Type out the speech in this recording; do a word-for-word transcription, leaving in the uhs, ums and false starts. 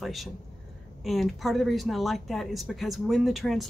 And part of the reason I like that is because when the translation